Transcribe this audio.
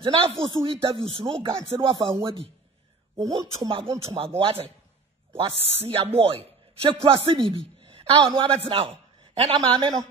Gyinafo so interviews no grant no wafa ho adi. Wo ho ntomago ntomago wate. Kwasia boy. Hwɛ kuraseni bi a ɔno abɛtena hɔ. Ɛna maame no.